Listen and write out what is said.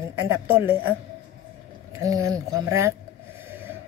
อันดับต้นเลยอะ การเงินความรัก